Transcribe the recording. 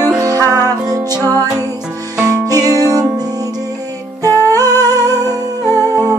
Have the choice, you made it now.